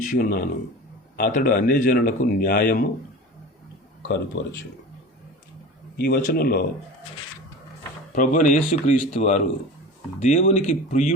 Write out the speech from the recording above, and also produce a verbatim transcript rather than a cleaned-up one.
ఉన్నాను, అతడు అన్యజనులకు న్యాయము కనుపరచు. ఈ వచనంలో ప్రభువైన యేసుక్రీస్తు వారు దేవునికి ప్రియుడు.